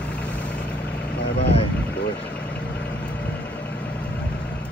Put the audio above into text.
Bye bye, boys.